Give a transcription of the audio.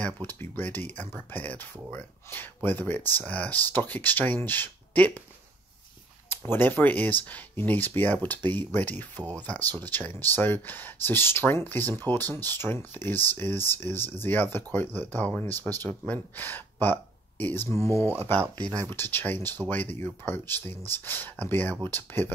Able to be ready and prepared for it, whether it's a stock exchange dip, whatever it is, you need to be able to be ready for that sort of change. So strength is important. Strength is the other quote that Darwin is supposed to have meant, but it is more about being able to change the way that you approach things and be able to pivot.